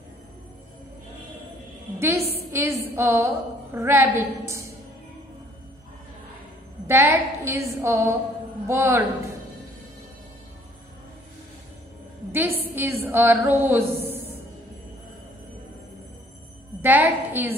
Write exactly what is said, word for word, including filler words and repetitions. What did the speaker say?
This is a rabbit. That is a bird. This is a rose. That is